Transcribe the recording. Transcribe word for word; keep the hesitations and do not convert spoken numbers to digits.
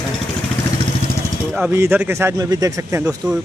तो अभी इधर के साइड में भी देख सकते हैं दोस्तों।